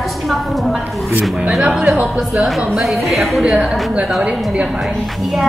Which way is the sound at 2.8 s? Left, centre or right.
Centre.